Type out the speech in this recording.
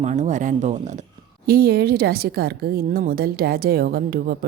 വരാൻ പോകുന്നത്. ഈ 7 രാശിക്കാർക്ക് ഇന്നു മുതൽ രാജയോഗം രൂപപ്പെടും.